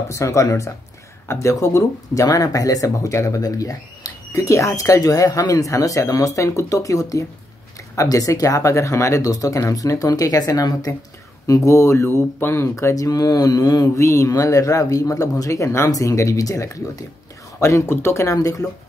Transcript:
Corner सा। अब देखो गुरु, जमाना पहले से बहुत ज़्यादा बदल गया है, क्योंकि आजकल जो है हम इंसानों से ज़्यादा मौत तो इन कुत्तों की होती है। अब जैसे कि आप अगर हमारे दोस्तों के नाम सुने तो उनके कैसे नाम होते हैं? गोलू, पंकज, मोनू, विमल, रवि, मतलब भोसड़ी के नाम से ही गरीबी झलक रही होती है। और इन कुत्तों के नाम देख लो।